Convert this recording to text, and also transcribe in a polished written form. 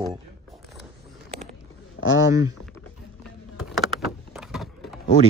Oh,